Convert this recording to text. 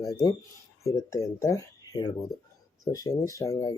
ಆಗಿ ಇರುತ್ತೆ ಅಂತ ಹೇಳ್ಬೋದು. ಸೊ ಶನಿ ಸ್ಟ್ರಾಂಗ್ ಆಗಿ.